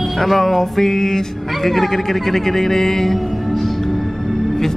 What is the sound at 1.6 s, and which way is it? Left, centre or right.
Speech, centre.